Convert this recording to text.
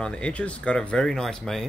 On the edges, got a very nice mane.